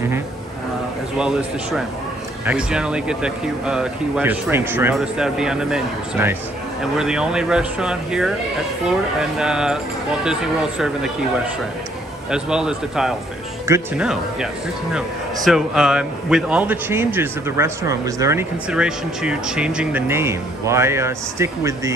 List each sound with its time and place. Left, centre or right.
2.4 s speech: centre
12.3 s speech: centre